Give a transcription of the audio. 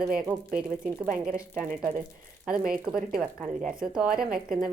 വേഗം ഉപ്പേരി വെച്ച് എനിക്ക് ഭയങ്കര ഇഷ്ടമാണ് കേട്ടോ അത്. മെഴുക്ക് പുരട്ടി വെക്കാമെന്ന് വിചാരിച്ചു. തോരൻ വെക്കുന്ന.